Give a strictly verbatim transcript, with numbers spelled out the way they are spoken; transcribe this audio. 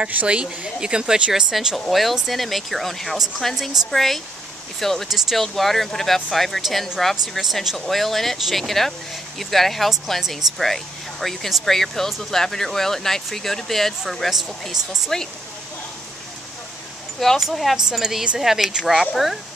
Actually, you can put your essential oils in and make your own house cleansing spray. You fill it with distilled water and put about five or ten drops of your essential oil in it, shake it up. You've got a house cleansing spray. Or you can spray your pillows with lavender oil at night before you go to bed for a restful, peaceful sleep. We also have some of these that have a dropper.